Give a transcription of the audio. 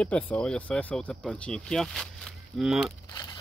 E pessoal, olha só essa outra plantinha aqui, ó. Uma